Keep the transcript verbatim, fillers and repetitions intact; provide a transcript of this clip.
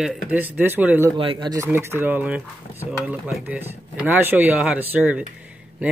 This, this what it looked like. I just mixed it all in, so it looked like this. And I'll show y'all how to serve it.